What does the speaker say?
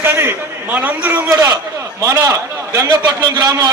కానీ మనందరం కూడా మన గంగపట్నం గ్రామం.